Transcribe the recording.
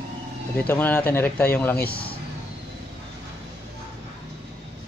So, dito muna natin irekta yung langis.